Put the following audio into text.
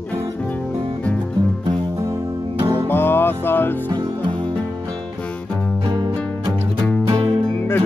No más als du.